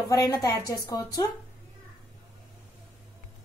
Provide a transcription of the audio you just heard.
ఎవరైనా తయారు చేసుకోవచ్చు.